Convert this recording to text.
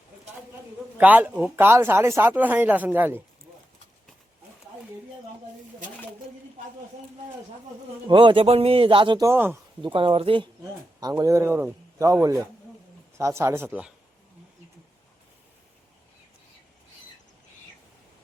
काल, हो, काल 7:30ला सांगितलं संध्याकाळी. हो, ते पण मी जात होतो दुकानावरती आंघोळी वगैरे करून, तेव्हा बोलले 7, 7:30ला.